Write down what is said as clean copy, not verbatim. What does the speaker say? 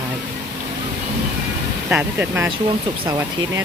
แต่ถ้าเกิดมาช่วงศุกร์เสาร์อาทิตย์เนี่ย